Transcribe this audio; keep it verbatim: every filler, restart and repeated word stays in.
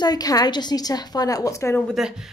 Okay, I just need to find out what's going on with the